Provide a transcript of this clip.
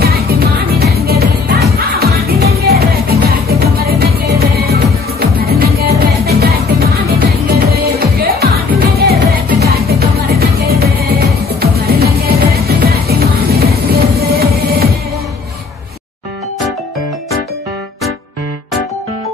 (no speech)